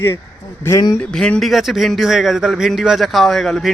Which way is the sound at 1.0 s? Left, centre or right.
Centre.